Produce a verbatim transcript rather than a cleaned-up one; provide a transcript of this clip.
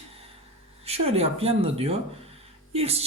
Şöyle yap yanına diyor. X.